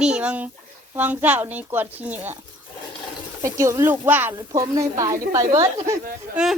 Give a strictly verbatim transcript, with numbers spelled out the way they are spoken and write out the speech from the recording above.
นี่วังวังเจ้านี่กวดขี้เหงื่อ ไปจูบลูกว่าหรือผมในป่านี่ไปเบิด เออ